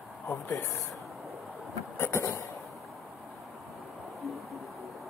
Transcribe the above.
Of this.